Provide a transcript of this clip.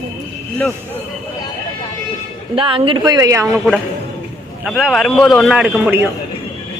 இந்தா அங்கிட்டு போய் வை அவங்க கூட. அப்பதான் வரும்போது ஒன்றா எடுக்க முடியும்.